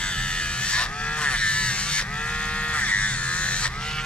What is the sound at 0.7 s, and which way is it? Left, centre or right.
Goose, left.